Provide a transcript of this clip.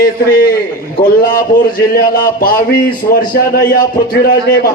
केसरी. कोल्हापूर जिल्ह्याला 22 वर्षानं या पृथ्वीराजने.